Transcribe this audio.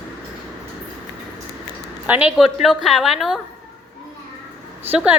અને ગોટલો ખાવાનો? શું?